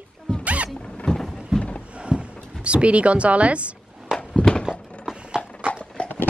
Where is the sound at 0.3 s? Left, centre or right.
Left.